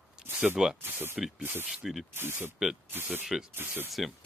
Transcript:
52, 53, 54, 55, 56, 57.